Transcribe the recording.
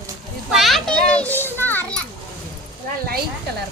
இது பாட்டி வரல. இதெல்லாம் லைட் கலர்.